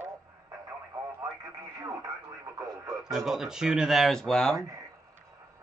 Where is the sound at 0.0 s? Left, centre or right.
Right.